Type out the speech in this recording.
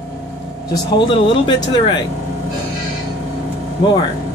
Just hold it a little bit to the right. More.